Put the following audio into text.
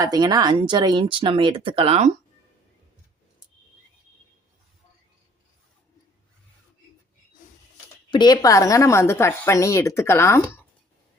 பார்த்தீங்கன்னா 5.5 இன்ச் நம்ம எடுத்துக்கலாம். இப்படியே பாருங்கள், நம்ம வந்து கட் பண்ணி எடுத்துக்கலாம்.